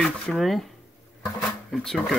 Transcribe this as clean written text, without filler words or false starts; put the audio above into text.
Through. I took a